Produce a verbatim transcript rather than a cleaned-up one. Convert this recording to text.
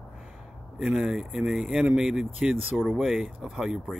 in a in a animated kid sort of way of how your brain.